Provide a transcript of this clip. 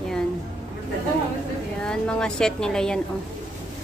Yan. Yan, mga set nila yan, oh.